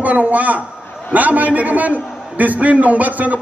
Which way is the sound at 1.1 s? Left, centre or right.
Right.